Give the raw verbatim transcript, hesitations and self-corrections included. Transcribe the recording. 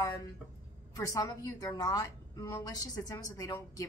Um, for some of you, they're not malicious. It's almost like they don't give